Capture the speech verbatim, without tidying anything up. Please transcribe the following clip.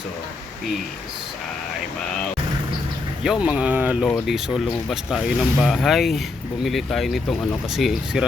So, peace. I'm out. Yo mga lodi, so lumabas tayo ng bahay. Bumili tayo nitong ano kasi sira.